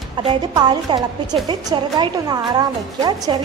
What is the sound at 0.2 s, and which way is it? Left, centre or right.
A woman's voice, centre.